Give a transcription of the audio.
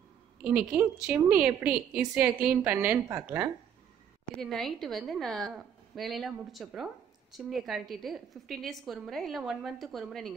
இன்றைக்கி சிம்னி எப்படி ஈஸியாக க்ளீன் பண்ணேன்னு பார்க்கலாம். இது நைட்டு வந்து நான் வேலையெல்லாம் முடிச்சப்புறம் சிம்னியை கழட்டிட்டு 15 டேஸ்க்கு ஒரு முறை இல்லை 1 மந்த்துக்கு ஒரு முறை நீங்கள்.